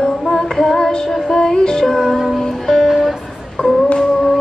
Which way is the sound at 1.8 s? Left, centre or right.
Centre.